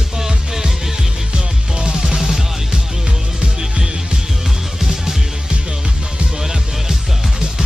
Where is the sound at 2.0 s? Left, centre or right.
Centre.